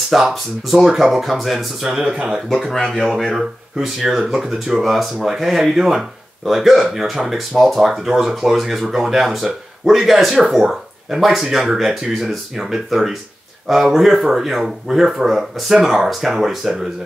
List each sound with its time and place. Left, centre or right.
0.1 s speech: centre
1.9 s speech: centre
2.5 s speech: centre
3.3 s speech: centre